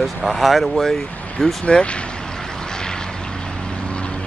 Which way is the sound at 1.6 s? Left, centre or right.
Left.